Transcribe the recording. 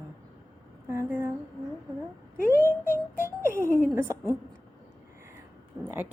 Ting, ting, ting. Nasak.